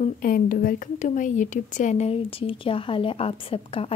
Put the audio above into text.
And welcome to my YouTube channel. जी क्या हाल है आप सबका?